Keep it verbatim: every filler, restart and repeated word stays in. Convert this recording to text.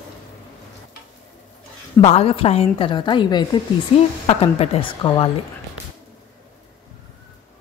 బాగా ఫ్రై అయిన తర్వాత ఇవైతే తీసి పక్కన పెట్టేసుకోవాలి.